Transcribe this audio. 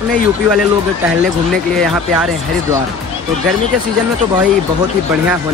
UP वाले लोग टहलने घूमने के लिए यहाँ पे आ रहे हैं हरिद्वार, तो गर्मी के सीजन में तो भाई बहुत ही बढ़िया होने।